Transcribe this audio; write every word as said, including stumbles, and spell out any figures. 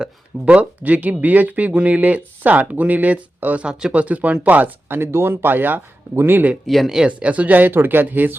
ब जे की बी एच पी गुणिले साठ गुणिले सातशे पस्तीस पॉईंट पाच आणि दोन पाया गुणिले एन एस. असं जे आहे थोडक्यात हे.